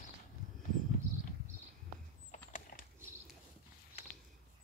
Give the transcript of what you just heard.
(no speech)